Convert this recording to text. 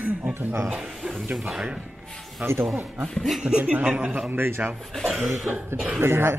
Ông Thịnh. À, Thịnh chân phải á. Ito hả? Thịnh chân phải. Ông đi sao? Đi. Hai.